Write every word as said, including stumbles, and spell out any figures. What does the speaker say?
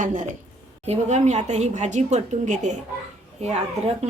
घालणार आहे. हे बघा, मी आता ही भाजी परतून घेते. हे अद्रक.